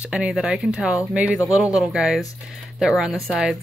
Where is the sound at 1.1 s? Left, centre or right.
Centre.